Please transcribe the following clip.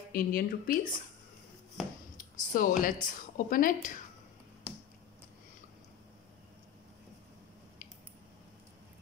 Indian rupees. So let's open it.